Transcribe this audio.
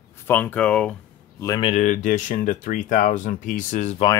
Funko, limited edition to 3,000 pieces, vinyl.